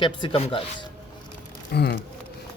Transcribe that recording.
Capsicum গাছ।